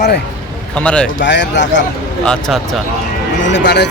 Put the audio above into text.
খামারে। ভাইয়ের রাখাল। আচ্ছা আচ্ছা। উনি।